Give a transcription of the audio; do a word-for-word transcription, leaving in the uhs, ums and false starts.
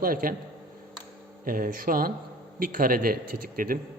Derken e, şu an bir karede tetikledim.